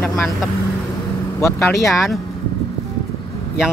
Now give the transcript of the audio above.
Mantep. Buat kalian yang